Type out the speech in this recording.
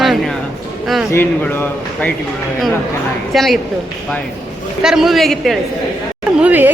ಸೀನ್ಗಳು, ಫೈಟ್ಗಳು ಎಲ್ಲ ಚೆನ್ನಾಗಿದೆ. ಚೆನ್ನಾಗಿತ್ತು. Fine. Sir, movie ಹೇಗಿತ್ತು ಹೇಳಿ ಸರ್, ಮೂವಿ.